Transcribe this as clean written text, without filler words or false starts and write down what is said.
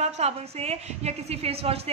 आप साबुन से या किसी फेस वॉश से।